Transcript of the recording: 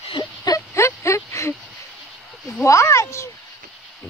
Watch.